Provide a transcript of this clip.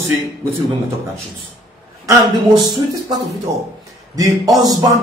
Say wetin we no talk na truth. And the most sweetest part of it all, the husband.